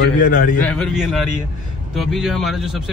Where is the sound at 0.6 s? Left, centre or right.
Centre.